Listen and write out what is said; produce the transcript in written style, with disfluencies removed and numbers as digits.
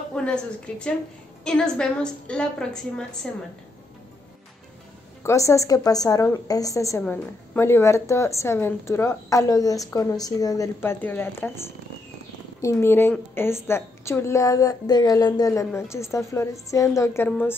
Una suscripción y nos vemos la próxima semana. Cosas que pasaron esta semana. Moliberto se aventuró a lo desconocido del patio de atrás. Y miren esta chulada de galán de la noche, está floreciendo, qué hermoso.